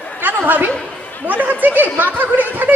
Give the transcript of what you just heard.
কেন ভাবি? মনে হচ্ছে কি মাথা ঘুরে এখানে।